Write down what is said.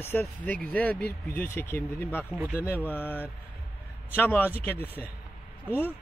Arkadaşlar size güzel bir video çekeyim dedim. Bakın burada ne var? Çam ağacı kedisi. Bu.